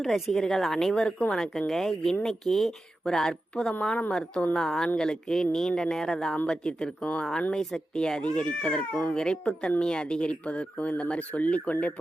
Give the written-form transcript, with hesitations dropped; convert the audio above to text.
ரசிகர்கள் அனைவருக்கும் வணக்கங்க. இன்னைக்கு ஒரு அற்புதமான மருத்துவம் தான் ஆண்களுக்கு நீண்ட நேர தாம்பத்தியத்திற்கும், ஆண்மை சக்தியை அதிகரிப்பதற்கும், விரைப்புத்தன்மையை அதிகரிப்பதற்கும் இந்த மாதிரி சொல்லிக்கொண்டே.